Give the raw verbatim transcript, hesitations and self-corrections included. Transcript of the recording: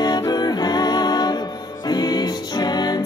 Never have this chance.